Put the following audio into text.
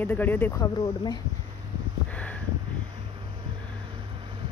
दगड़ियों देखो अब रोड में।